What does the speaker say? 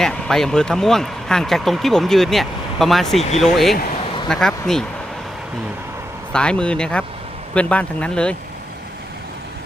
ไปอำเภอท่าม่วง ห่างจากตรงที่ผมยืนเนี่ยประมาณ 4 กิโลเองนะครับ นี่ ซ้ายมือเนี่ยครับ เพื่อนบ้านทั้งนั้นเลย